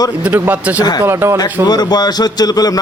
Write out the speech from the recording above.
দুটো বাচ্চা হিসেবে তলাটাও অনেক সুন্দর। একবারে বয়স হচ্ছে করলাম।